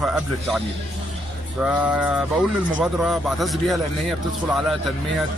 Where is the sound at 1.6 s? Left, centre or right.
Centre.